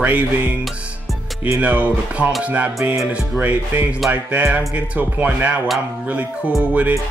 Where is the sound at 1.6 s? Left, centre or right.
Right.